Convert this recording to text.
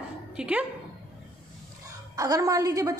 ठीक है। अगर मान लीजिए बच्चों।